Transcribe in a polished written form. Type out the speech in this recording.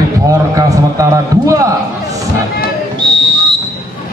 Forka sementara 2-1.